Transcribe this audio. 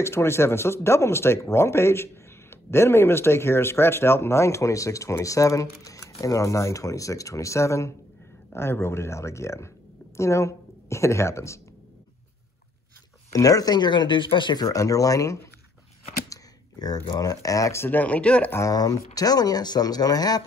27. So it's a double mistake, wrong page. Then I made a mistake here, scratched out 9/26/27. And then on 9/26/27, I wrote it out again. You know, it happens. Another thing you're going to do, especially if you're underlining, you're going to accidentally do it. I'm telling you, something's going to happen.